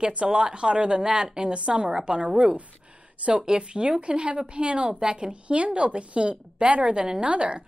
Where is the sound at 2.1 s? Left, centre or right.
Right.